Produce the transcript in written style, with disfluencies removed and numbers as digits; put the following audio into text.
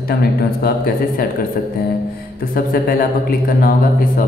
Custom ringtones को आप कैसे सेट कर सकते हैं। तो सबसे पहले आपको क्लिक करना होगा इस।